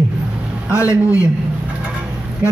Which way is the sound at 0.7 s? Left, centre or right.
Left.